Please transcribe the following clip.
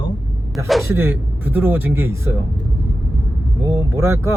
확실히 부드러워진 게 있어요. 뭐랄까.